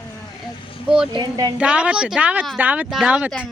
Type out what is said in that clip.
Boat. దావత్ దావత్ దావత్ దావత్.